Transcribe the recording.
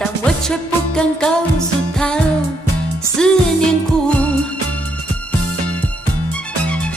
但我却不敢告诉他，思念苦。